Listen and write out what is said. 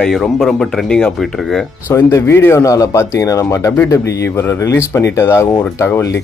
ரொம்ப ரொம்ப ட்ரெண்டிங்காக போயிட்டு இருக்கு. ஸோ இந்த வீடியோனால பார்த்தீங்கன்னா நம்ம WWE இவரை ரிலீஸ் பண்ணிட்டதாகவும் ஒரு தகவல் லீக்.